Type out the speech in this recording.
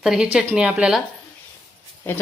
तर ही चटणी आपल्याला.